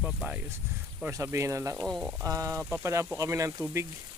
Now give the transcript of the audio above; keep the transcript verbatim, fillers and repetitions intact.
Papayos. Or sabihin na lang, oh, ah, papadaan po kami ng tubig.